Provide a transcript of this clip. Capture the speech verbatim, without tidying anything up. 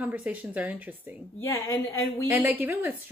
Conversations are interesting. Yeah, and and we And like even with.